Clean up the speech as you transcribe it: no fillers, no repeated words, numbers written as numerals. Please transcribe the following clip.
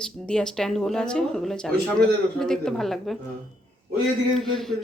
দিয়া স্ট্যান্ডগুলো আছে, ওগুলো জ্বালিয়ে দিলাম। দেখতে ভালো লাগবে। ওই এদিকে।